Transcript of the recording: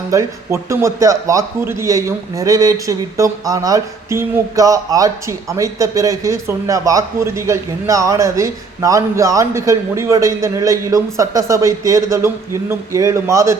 நாங்கள் ஒட்டுமொத்த வாக்குறுதியையும் நிறைவேற்றிவிட்டோம். ஆனால் திமுக ஆட்சி அமைத்த பிறகு சொன்ன வாக்குறுதிகள் என்ன ஆனது? 4 ஆண்டுகள் முடிவடைந்த நிலையிலும் சட்டசபை தேர்தலும் இன்னும் 7 மாதத்தில்.